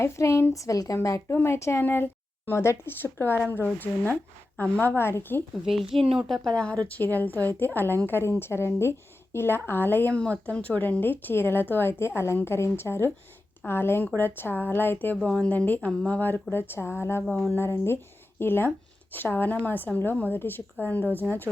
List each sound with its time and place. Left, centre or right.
0.0 s a woman's voice: left
5.6 s a woman's voice: centre
6.5 s a woman's voice: centre